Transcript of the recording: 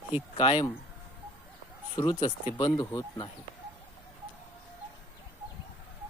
ही कायम सुरूच असते, बंद होत नाही.